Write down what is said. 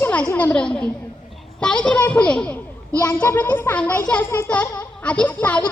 माझी नम्र विनंती. सावित्रीबाई फुले यांच्याप्रती सांगायचे असले तर आधी.